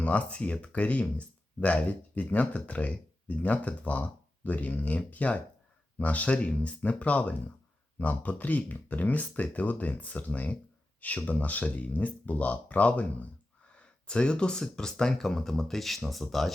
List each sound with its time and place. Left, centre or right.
0.0 s speech: left; by 16.5 s centre